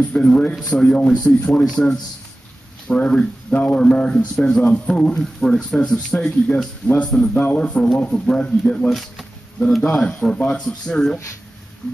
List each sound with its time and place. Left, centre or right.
0.0 s speech: centre
8.8 s speech: centre